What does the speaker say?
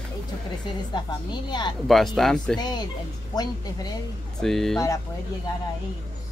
Hecho crecer esta familia. Bastante. Y usted, el puente, Freddy, Sí. para poder llegar a ellos.